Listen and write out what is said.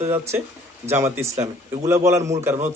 যাচ্ছে জামাত ইসলামী। এগুলা বলার মূল কারণ হচ্ছে।